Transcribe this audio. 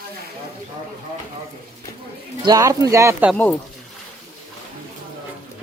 జాగ్రత్త జాగ్రత్త అమ్మో.